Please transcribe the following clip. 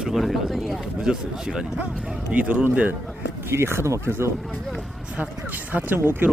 출발을 해가지고 좀 늦었어요, 시간이. 이게 들어오는데 길이 하도 막혀서 4.5km.